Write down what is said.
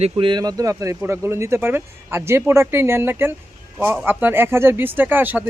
কুরিয়ারের মাধ্যমে আপনার এই প্রোডাক্টগুলো নিতে পারবেন। আর যে প্রোডাক্টটাই নেন না কেন আপনার 1020 টাকা, আর সাথে।